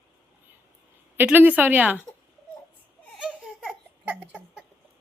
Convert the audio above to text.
ఎట్లుంది శౌర్య?